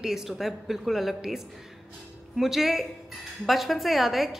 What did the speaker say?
Test होता है, बिल्कुल अलग टेस्ट। मुझे बचपन से याद है।